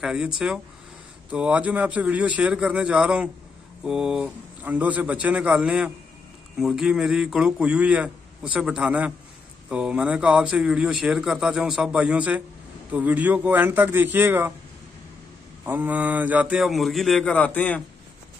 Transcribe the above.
खैरियत से हो। तो आज जो मैं आपसे वीडियो शेयर करने जा रहा हूँ वो अंडों से बच्चे निकालने हैं। मुर्गी मेरी कड़ुक हुई हुई है, उसे बैठाना है। तो मैंने कहा आपसे वीडियो शेयर करता जाऊँ सब भाइयों से, तो वीडियो को एंड तक देखिएगा। हम जाते हैं अब मुर्गी लेकर आते हैं।